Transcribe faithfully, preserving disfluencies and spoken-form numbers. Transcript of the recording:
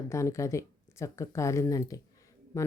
దానికి అదే చక్కగా కాలిందంటే.